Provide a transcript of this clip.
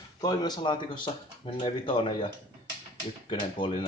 Toimivassa laatikossa menee vitonen ja ykkönen puoli.